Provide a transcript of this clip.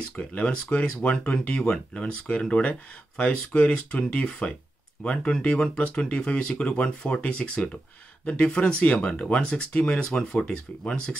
Square, 11 square is 121. 11 സ്ക്വയറിന്റെ കൂടെ 5 square is 25. 121 plus 25 is equal 146 കിട്ടും. The difference ചെയ്യാൻ പറഞ്ഞിട്ട് 160 minus 145, 160.